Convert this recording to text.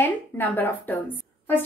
N number of terms. First